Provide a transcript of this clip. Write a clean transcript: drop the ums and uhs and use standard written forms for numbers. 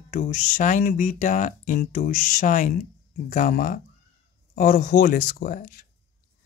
To sine beta into sine gamma और whole square.